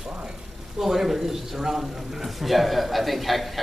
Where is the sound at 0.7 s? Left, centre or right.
Centre.